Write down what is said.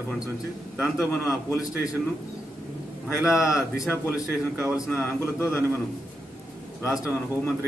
Funds నుంచి. దాంతో మనం ఆ పోలీస్ స్టేషన్ను మహిళా దిశ పోలీస్ స్టేషన్ కావాల్సిన అంకులతో దాన్ని మనం రాష్ట్ర మన హోంమంత్రి.